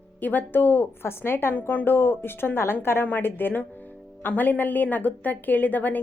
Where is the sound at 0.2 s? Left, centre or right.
Left.